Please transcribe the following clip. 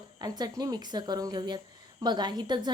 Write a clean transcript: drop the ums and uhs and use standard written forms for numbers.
आणि चटणी मिक्स करून घेऊयात. बघा, इथं.